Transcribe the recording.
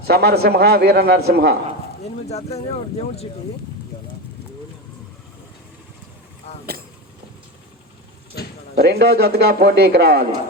సమరసింహ, వీర నరసింహ. 8 జతలు ఒకటి దేవుడి చీటి. రెండో జతగా పోటీకి రావాలి.